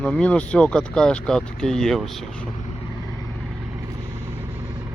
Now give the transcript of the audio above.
Ну, мінус цього катка, я ж кажу, таке є ось. Що.